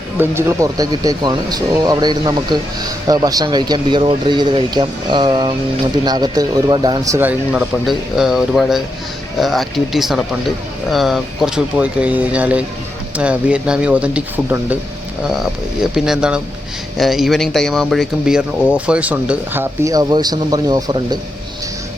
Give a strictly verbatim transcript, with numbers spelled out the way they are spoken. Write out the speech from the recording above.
ബെഞ്ചുകൾ പുറത്തേക്ക് ഇട്ടേക്കുവാണ്. സോ അവിടെ ഇരുന്ന് നമുക്ക് ആ, ഭക്ഷണം കഴിക്കാം, ബിയർ ഓർഡർ ചെയ്ത് കഴിക്കാം. ആ, പിന്നെ അകത്ത് ഒരുപാട് ഡാൻസ് കാര്യങ്ങൾ നടപ്പുണ്ട്, ആ, ഒരുപാട് ആക്ടിവിറ്റീസ് നടപ്പുണ്ട്. ആ, കുറച്ച് പോയി കഴിഞ്ഞ് കഴിഞ്ഞാൽ വിയറ്റ്നാമി ഒതൻറ്റിക് ഫുഡുണ്ട്. പിന്നെ എന്താണ്, ഈവനിങ് ടൈം ആകുമ്പോഴേക്കും ബിയറിന് ഓഫേഴ്സ് ഉണ്ട്. ഹാപ്പി അവേഴ്സ് എന്നും പറഞ്ഞ് ഓഫറുണ്ട്.